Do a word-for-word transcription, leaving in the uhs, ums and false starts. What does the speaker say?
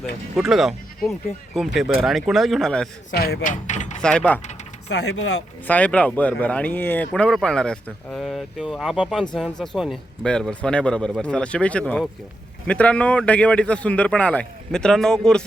कुठलं गाव? कुमठे. कुमठे, बरं. आणि कुणाला घेऊन आलायस? साहेबा. साहेबा. साहेबराव. साहेबराव, बरं बरं. आणि कुणाबरोबर पाळणार आहेस तू? अं, तो आबा पानसंचा सोन्या. बरं बरं, सोन्या बरोबर. बरं, चला, शुभेच्छा तुम्हाला. ओके. मित्रांनो, ढगेवाडीचा सुंदर पण आलाय. मित्रांनो, गोर.